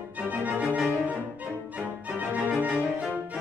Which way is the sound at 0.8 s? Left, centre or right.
Right.